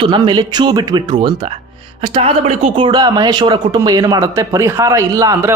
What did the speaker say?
ನಮ್ಮ ಮೇಲೆ ಚೂ ಬಿಟ್ಬಿಟ್ರು ಅಂತ. ಅಷ್ಟಾದ ಬಳಿಕೂ ಕೂಡ ಮಹೇಶ್ ಅವರ ಕುಟುಂಬ ಏನು ಮಾಡುತ್ತೆ, ಪರಿಹಾರ ಇಲ್ಲ ಅಂದ್ರೆ.